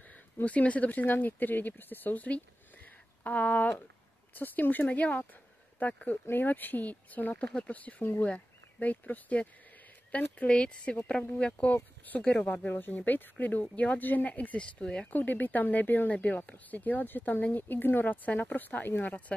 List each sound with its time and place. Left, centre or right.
0.1 s speech: left
12.6 s speech: left
14.6 s speech: centre
15.0 s speech: left